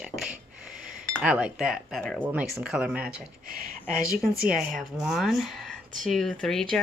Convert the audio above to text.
I like that better. We'll make some color magic. As you can see, I have 1, 2, 3 jars.